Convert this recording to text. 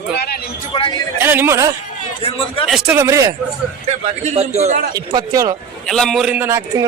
ಏನ ನಿಮ್ಮನ? ಎಷ್ಟದ ಮರಿ? 27. ಎಲ್ಲ 3ರಿಂದ 4 ತಿಂಗಳು.